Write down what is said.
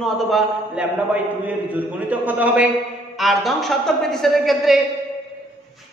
অথবা lambda by 2 এর জোড় গুণিতক হতে হবে। আর ধ্বংসাত্মক ব্যতিচারের ক্ষেত্রে।